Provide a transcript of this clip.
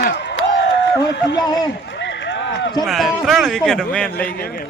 और किया है। ત્રણ વિકેટ મેન લઈ ગઈ.